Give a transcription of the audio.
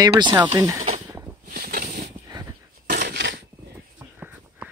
Neighbors helping.